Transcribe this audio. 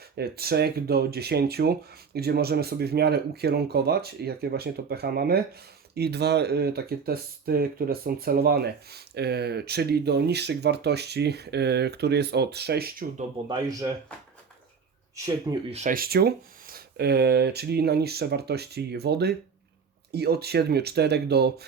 3 do 10, gdzie możemy sobie w miarę ukierunkować, jakie właśnie to pH mamy. I dwa takie testy, które są celowane, czyli do niższych wartości, który jest od 6 do bodajże 7 i 6, czyli na niższe wartości wody i od 7,4 do